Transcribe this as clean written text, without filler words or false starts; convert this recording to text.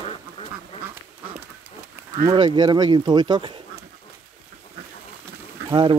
Ma reggelre megint tojtak. Három.